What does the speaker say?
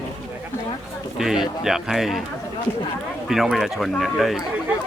ที่อยากให้ พี่น้องประชาชนเนี่ยได้